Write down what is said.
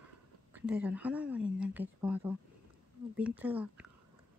근데 전 하나만 있는 게 좋아서 민트가.